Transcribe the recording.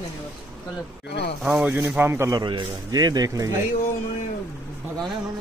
Colour. हाँ वो uniform colour हो जाएगा। ये देख लीजिए भाई, वो उन्होंने भगाना, उन्होंने।